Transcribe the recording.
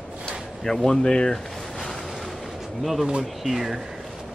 I got one there, another one here.